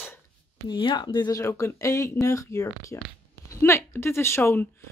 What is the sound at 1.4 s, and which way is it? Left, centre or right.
A woman's voice, left.